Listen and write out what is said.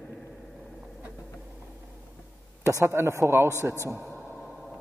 Das hat eine Voraussetzung.